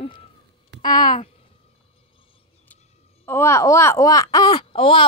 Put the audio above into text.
A. Oa, oa, oa, a, oa.